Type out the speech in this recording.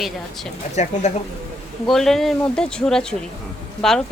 পেয়ে যাচ্ছেন। আচ্ছা, এখন দেখো গোল্ডেনের মধ্যে ঝুরা চুড়ি 12।